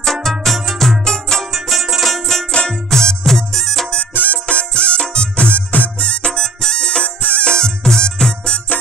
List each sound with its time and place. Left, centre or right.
0.0 s music: centre
1.0 s music: centre
1.5 s music: centre
2.5 s music: centre
4.1 s music: left
4.5 s music: left
7.2 s music: left
7.4 s music: centre